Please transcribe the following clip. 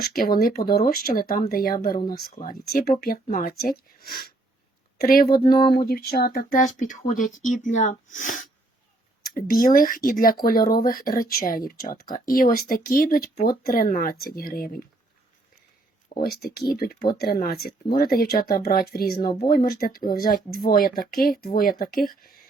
Трошки вони подорожчали там, де я беру на складі. Ці по 15. Три в одному, дівчата, теж підходять і для білих, і для кольорових речей, дівчатка. І ось такі йдуть по 13 гривень. Ось такі йдуть по 13. Можете, дівчата, брати в різнобой, можете взяти двоє таких, двоє таких.